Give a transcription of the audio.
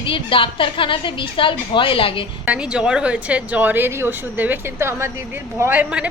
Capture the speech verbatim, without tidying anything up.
দিদির ডাক্তারখানাতে বিশাল ভয় লাগে। জানি জ্বর হয়েছে, জ্বরেরই ওষুধ দেবে, কিন্তু আমার দিদির ভয় মানে।